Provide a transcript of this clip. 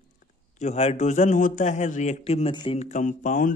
जो हाइड्रोजन होता है reactive methylene compound.